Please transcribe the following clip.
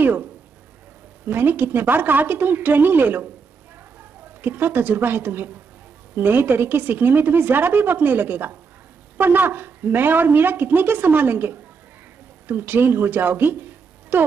हो। मैंने कितने बार कहा कि तुम ट्रेनिंग ले लो। कितना तजुर्बा है तुम्हें, नए तरीके सीखने में तुम्हें जरा भी वक्त नहीं लगेगा। वरना मैं और मीरा कितने के संभालेंगे। तुम ट्रेन हो जाओगी तो।